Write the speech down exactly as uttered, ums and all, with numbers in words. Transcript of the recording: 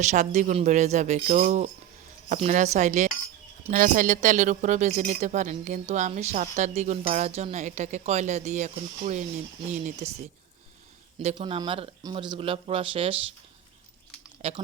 স্বাদ দ্বিগুণ বেড়ে যাবে। কেউ আপনারা চাইলে আপনারা চাইলে তেলের উপরেও ভেজে নিতে পারেন, কিন্তু আমি স্বাদটা দ্বিগুণ বাড়ার জন্য এটাকে কয়লা দিয়ে এখন পুড়িয়ে নিয়ে নিতেছি। দেখুন আমার মরিচগুলো পোড়া শেষ। এখন।